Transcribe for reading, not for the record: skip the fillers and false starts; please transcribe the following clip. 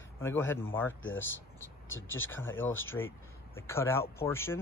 I'm gonna go ahead and mark this to just kind of illustrate the cutout portion.